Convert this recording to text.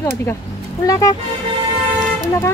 어디가? 올라가. 올라가.